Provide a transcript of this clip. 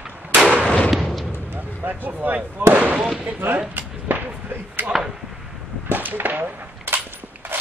Max and low. Keep going. Keep going.